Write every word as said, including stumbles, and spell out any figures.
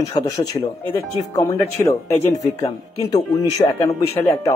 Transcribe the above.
সদস্য ছিল। এদের চিফ কমান্ডার ছিল এজেন্ট বিক্রম। কিন্তু উনিশশো একানব্বই সালে একটা।